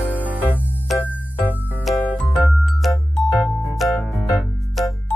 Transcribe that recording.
(no speech)